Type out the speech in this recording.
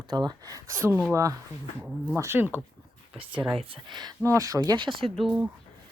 Всунула в машинку, постирається. Ну а що, я зараз іду.